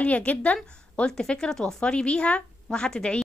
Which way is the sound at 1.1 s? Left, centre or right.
Centre.